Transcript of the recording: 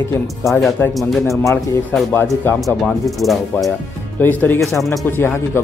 कि कहा जाता है कि मंदिर निर्माण के एक साल बाद ही काम का बांध भी पूरा हो पाया। तो इस तरीके से हमने कुछ यहाँ की।